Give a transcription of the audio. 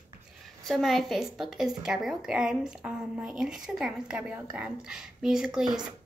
So my Facebook is Gabrielle Grimes. My Instagram is Gabrielle Grimes. Musical.ly is